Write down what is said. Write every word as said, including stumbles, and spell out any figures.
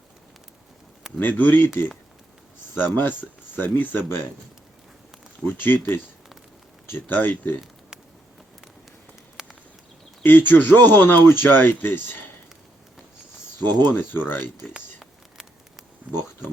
Не дуріти саме, с- самі себе. Учитесь, читайте. І чужого научайтесь, свого не цурайтесь. Бо хто.